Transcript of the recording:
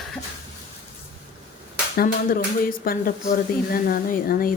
நம்ம வந்து ரொம்ப யூஸ் பண்ணுற போகிறது இல்லைனாலும், ஆனால்.